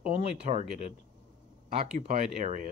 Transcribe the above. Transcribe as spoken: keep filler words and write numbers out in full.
Only targeted occupied areas.